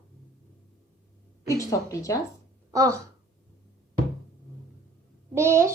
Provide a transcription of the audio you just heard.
3 toplayacağız. Oh. Bir.